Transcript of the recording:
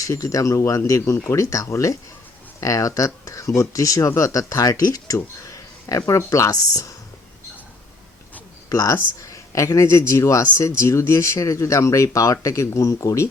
যদি আমরা 1 দিয়ে গুণ করি তাহলে অর্থাৎ 32ই হবে, অর্থাৎ 32। এরপরে প্লাস প্লাস এখানে যে 0 আছে, 0 দিয়ে সেরে যদি আমরা এই পাওয়ারটাকে গুণ করি।